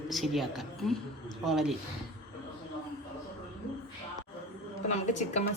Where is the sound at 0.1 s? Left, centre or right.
Centre.